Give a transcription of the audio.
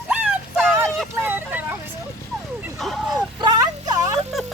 Sir, ఇట్లా చేస్తారా మీరు? ప్రాంకా?